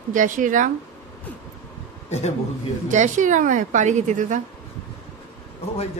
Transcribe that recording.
जय श्री राम। बोल दिया। जय श्री राम है पारी की तू। ओ भाई।